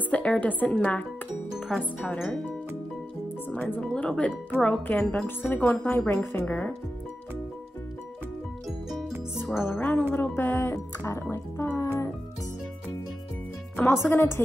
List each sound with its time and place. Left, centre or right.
0.1 s speech: centre
3.8 s speech: centre
5.5 s speech: left
9.6 s speech: left
13.7 s speech: left